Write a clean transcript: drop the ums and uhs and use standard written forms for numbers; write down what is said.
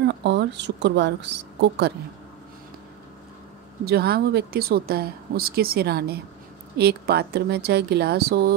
और शुक्रवार को करें। जहाँ वो व्यक्ति सोता है उसके सिरहाने एक पात्र में, चाहे गिलास हो।